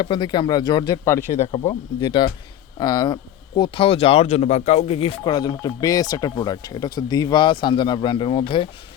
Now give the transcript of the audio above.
আপনাদেরকে আমরা জর্জেট পাড়ি শাড়ি দেখাবো, যেটা কোথাও যাওয়ার জন্য বা কাউকে গিফট করার জন্য একটা বেস্ট একটা প্রোডাক্ট। এটা হচ্ছে দিভা সানজানা ব্র্যান্ডের মধ্যে।